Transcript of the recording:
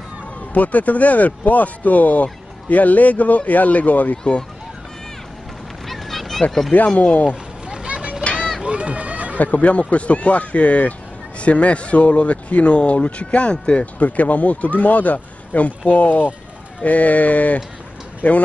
Potete vedere il posto è allegro e allegorico. Ecco, abbiamo questo qua che si è messo l'orecchino luccicante perché va molto di moda, è un po' è una